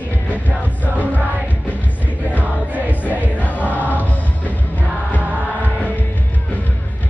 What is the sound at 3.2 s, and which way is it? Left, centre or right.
Music, left.